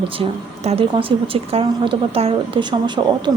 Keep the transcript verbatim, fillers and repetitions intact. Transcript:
হচ্ছে না। তাদের কনসিভ হচ্ছে কারণ হয়তো বা তাদের সমস্যা অত।